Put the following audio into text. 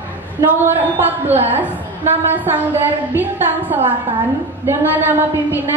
Nomor 14, nama Sanggar Bintang Selatan dengan nama pimpinan.